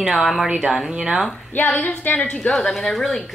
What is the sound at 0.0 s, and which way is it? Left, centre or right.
Speech, centre.